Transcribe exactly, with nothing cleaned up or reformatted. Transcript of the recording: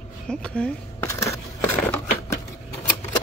Okay.